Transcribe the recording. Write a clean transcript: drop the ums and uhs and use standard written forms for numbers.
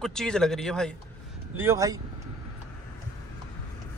कुछ चीज लग रही है भाई, लियो भाई।